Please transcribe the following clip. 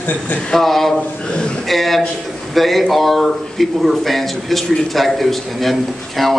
And they are people who are fans of history detectives, and then Cowan.